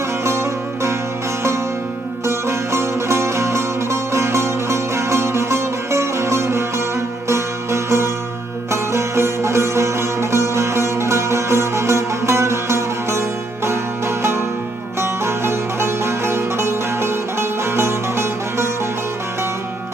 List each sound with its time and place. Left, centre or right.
0.3 s music: right
2.2 s music: right